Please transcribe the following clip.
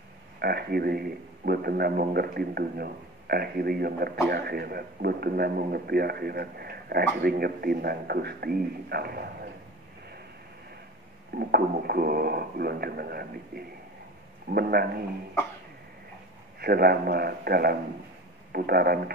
Akhire mboten namung ngerti donya, akhire yo ngerti akhirat, mboten namung ngerti akhirat, akhire ngerti nang Gusti Allah. Muga-muga kula jenengan iki menangi selama dalam putaran.